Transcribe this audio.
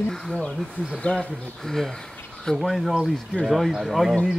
No, this is the back of it. Yeah. So why is all these gears? Yeah, all you need.